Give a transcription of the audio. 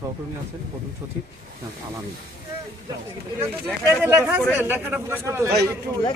সহকর্মী আছেন প্রথম সচিব জনাব আলামী। লেখাটা প্রকাশ করতে।